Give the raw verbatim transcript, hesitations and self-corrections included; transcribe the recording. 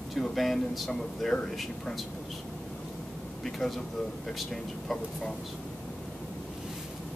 To abandon some of their issue principles because of the exchange of public funds?